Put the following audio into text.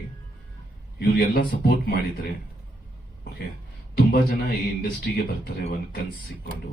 ಇವರೆಲ್ಲ ಸಪೋರ್ಟ್ ಮಾಡಿದ್ರೆ, ಓಕೆ, ತುಂಬಾ ಜನ ಈ ಇಂಡಸ್ಟ್ರಿಗೆ ಬರ್ತಾರೆ ಒಂದು ಕನ್ಸು ಸಿಕ್ಕೊಂಡು.